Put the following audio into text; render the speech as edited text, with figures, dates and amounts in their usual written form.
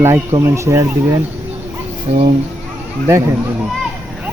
Like, comment, share দিবেন এবং দেখেন।